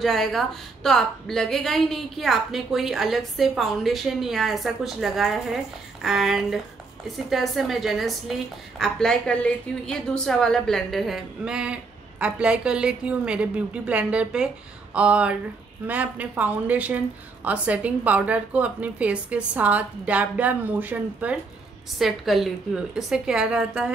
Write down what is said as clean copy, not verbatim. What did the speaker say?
जाएगा, तो आप लगेगा ही नहीं कि आपने कोई अलग से फाउंडेशन या ऐसा कुछ लगाया है। एंड इसी तरह से मैं जेनरसली अप्लाई कर लेती हूँ। ये दूसरा वाला ब्लेंडर है, मैं अप्लाई कर लेती हूँ मेरे ब्यूटी ब्लेंडर पे और मैं अपने फाउंडेशन और सेटिंग पाउडर को अपने फेस के साथ dab dab motion पर सेट कर लेती हूँ। इससे क्या रहता है।